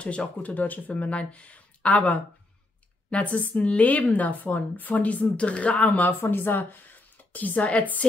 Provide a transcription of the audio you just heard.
Natürlich auch gute deutsche Filme, nein. Aber Narzissten leben davon, von diesem Drama, von dieser